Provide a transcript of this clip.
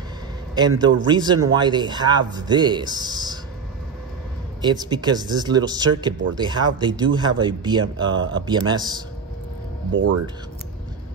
And the reason why they have this, it's because this little circuit board, they do have a BMS board.